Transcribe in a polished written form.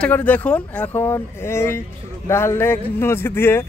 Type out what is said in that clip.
করে দেখুন এখন এই ডাল লেক নদী দিয়ে।